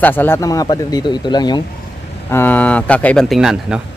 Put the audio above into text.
Sa lahat ng mga pader dito, ito lang yung kakaibang tingnan, no?